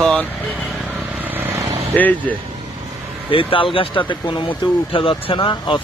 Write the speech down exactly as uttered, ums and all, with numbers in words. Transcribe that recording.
এই যে এই তাল গাছটাতে কোনো মতে উঠা যাচ্ছে না।